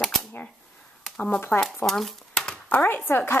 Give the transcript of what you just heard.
Stuck on here on my platform. All right, so it cuts.